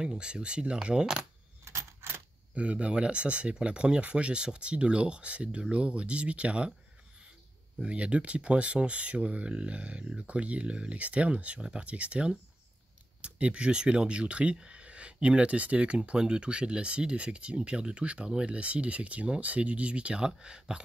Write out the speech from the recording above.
Donc c'est aussi de l'argent. Bah voilà, ça c'est pour la première fois j'ai sorti de l'or. C'est de l'or 18 carats. Il y a deux petits poinçons sur le collier, l'externe, sur la partie externe. Et puis je suis allé en bijouterie. Il me l'a testé avec une pointe de touche et de l'acide, une pierre de touche, pardon, et de l'acide, effectivement, c'est du 18 carats. Par